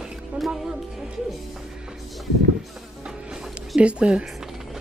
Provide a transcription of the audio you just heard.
This the.